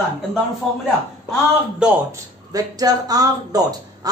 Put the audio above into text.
എന്താണ് formula? R dot, vector R dot.